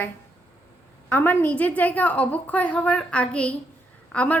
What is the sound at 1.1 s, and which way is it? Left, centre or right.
A woman's voice, left.